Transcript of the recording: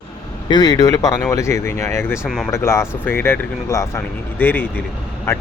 ഈ വീഡിയോയിൽ പറഞ്ഞ പോലെ ചെയ്ത് കഴിഞ്ഞാൽ ഏകദേശം നമ്മുടെ ഗ്ലാസ് ഫെയ്ഡ് ആയിട്ടിരിക്കുന്ന ഗ്ലാസ് ആണെങ്കിൽ ഇതേ രീതിയിൽ.